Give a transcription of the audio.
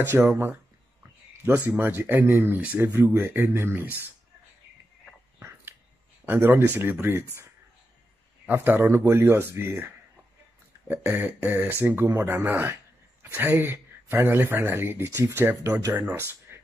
Chioma. Just imagine, enemies everywhere, enemies. And they don't celebrate. After all, nobody else be a single mother now. Hey, finally, finally, the chief chef don't join us.